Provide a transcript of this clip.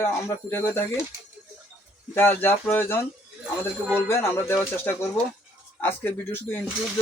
আমরা কুরিয়ার করে থাকি। যার যা প্রয়োজন আমাদেরকে বলবেন, আমরা দেওয়ার চেষ্টা করব। আজকের ভিডিও শুধু ইন্টারভিউর।